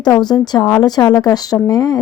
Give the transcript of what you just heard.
1000 చాలా చాలా కష్టమే.